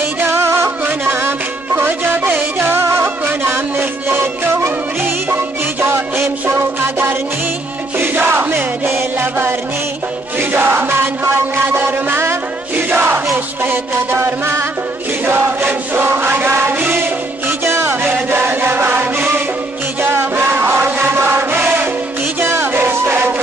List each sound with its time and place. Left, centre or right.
0.2 s music: right
8.0 s chant: right
11.6 s mantra: right
12.7 s battle cry: right
15.2 s chant: right
17.6 s music: right
20.0 s chant: right
22.4 s music: right